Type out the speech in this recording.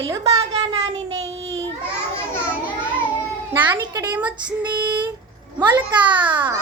బాగా నానినాయి. నాని ఇక్కడ ఏమొచ్చింది? మొలక.